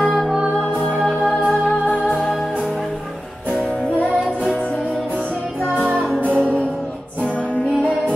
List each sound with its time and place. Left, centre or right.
0.0 s music: centre
1.5 s music: centre
5.8 s music: right